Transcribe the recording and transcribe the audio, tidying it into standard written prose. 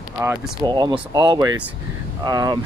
This will almost always